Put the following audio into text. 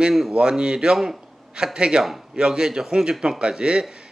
원희룡, 하태경, 여기에 이제 홍준표까지.